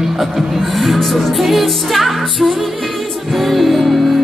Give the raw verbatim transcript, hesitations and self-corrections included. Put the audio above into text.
So please stop teasing me.